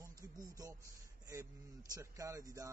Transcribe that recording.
Contributo e cercare di dare.